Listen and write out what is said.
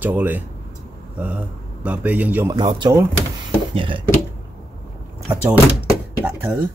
ចូលទេដល់ពេលយើងយកមកដោតចូលនេះហេអត់ចូលដាក់ត្រូវ។